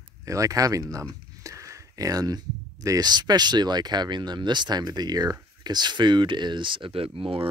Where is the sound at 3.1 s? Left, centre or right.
Right.